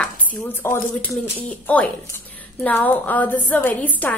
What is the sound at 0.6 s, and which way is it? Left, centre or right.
Speech, left.